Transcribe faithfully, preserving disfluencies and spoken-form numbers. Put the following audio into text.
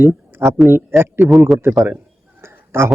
আপনি একটি ভুল করতে পারেন, তাহলে।